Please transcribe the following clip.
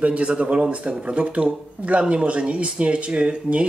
Będzie zadowolony z tego produktu. Dla mnie może nie istnieć.